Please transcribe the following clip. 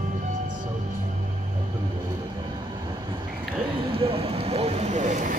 It's so I couldn't believe it when Ladies and gentlemen, boys and girls.